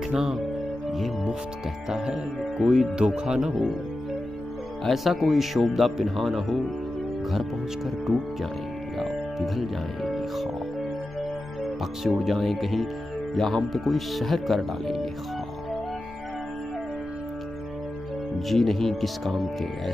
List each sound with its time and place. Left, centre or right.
0.1 s speech: centre
1.9 s speech: centre
4.8 s speech: centre
11.6 s speech: centre
18.5 s speech: centre